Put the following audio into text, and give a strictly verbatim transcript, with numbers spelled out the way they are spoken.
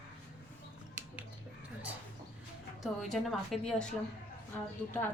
তো ওই জন্য মাকে দিয়ে আসলাম। আর দুটো।